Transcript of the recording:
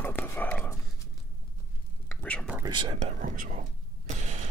Of the Vale, which I'm probably saying that wrong as well.